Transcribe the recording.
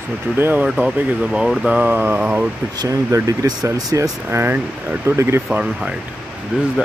So today our topic is about the how to change the degree Celsius and 2 degree Fahrenheit. This is the